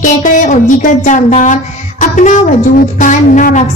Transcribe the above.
केकड़े और दीगर जानदार अपना वजूद कायम न रख।